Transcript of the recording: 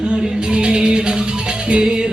അറിഞ്ഞേണം.